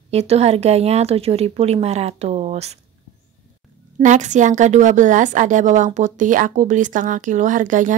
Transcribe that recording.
Itu harganya 7.500. Next yang ke-12 ada bawang putih, aku beli setengah kilo harganya